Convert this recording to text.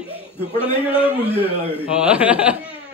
ଧୂପଟା ନେଇକି ଗଲା, ଭୁଲି ହେଇଗଲା। ହଁ।